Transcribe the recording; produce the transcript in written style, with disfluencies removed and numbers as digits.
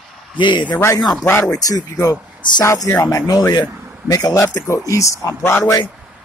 Yeah, they're right here on Broadway, too. If you go south here on Magnolia, make a left to go east on Broadway.